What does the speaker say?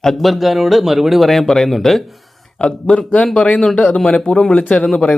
അക്ബർ ഖാനോട് മറുപടി പറയാൻ പറയുന്നുണ്ട്. അക്ബർ ഖാൻ പറയുന്നുണ്ട് അത് മനഃപൂർവ്വം വിളിച്ചാലെന്ന് പറയുന്നുണ്ട്.